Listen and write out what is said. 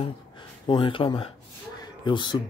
Vão reclamar. Eu subi.